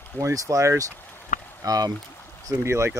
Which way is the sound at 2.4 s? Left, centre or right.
Right.